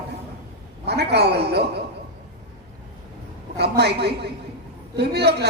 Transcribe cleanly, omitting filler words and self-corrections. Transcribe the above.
మన కావలిలో ఒక అమ్మాయికి 9వ క్లాస్.